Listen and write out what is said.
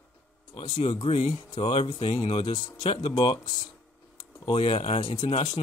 Once you agree to everything, you know, just check the box. Oh yeah, and international.